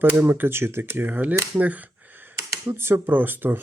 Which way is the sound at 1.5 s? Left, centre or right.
Centre.